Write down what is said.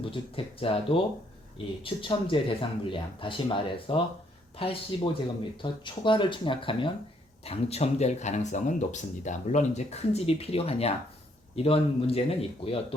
무주택자도 이 추첨제 대상 물량, 다시 말해서 85제곱미터 초과를 청약하면 당첨될 가능성은 높습니다. 물론 이제 큰 집이 필요하냐 이런 문제는 있고요. 또